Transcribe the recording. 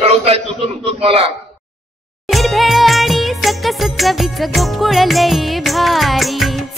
कळवतायत तसं नुसतं तुम्हाला. निर्भेळ आणि सकस चवीच गोकुळ लई भारी.